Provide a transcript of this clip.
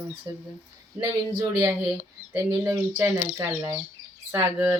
शब्द. नवीन जोडी आहे, त्यांनी नवीन चॅनल काढलाय, सागर.